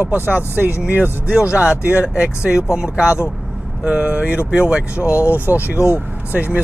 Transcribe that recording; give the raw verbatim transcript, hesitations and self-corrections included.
Passado seis meses de eu já a ter, é que saiu para o mercado uh, europeu, é que, ou, ou só chegou seis meses.